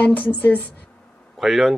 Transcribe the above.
Sentences. 관련.